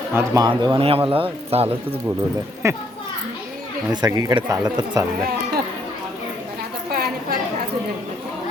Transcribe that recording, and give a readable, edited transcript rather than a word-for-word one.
आज महादेवाने आम्हाला चालतच बोलवलं आणि सगळीकडे चालतच चाललंय. आता पाणी.